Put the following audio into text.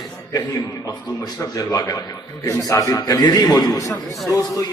कहीं मखदूम अशरफ जलवागर है, कहीं साबिर कलियरी मौजूद है। दोस्तों।